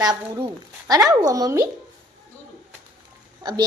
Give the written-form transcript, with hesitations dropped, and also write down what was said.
આ પૂરું અને આવું મમ્મી. બે.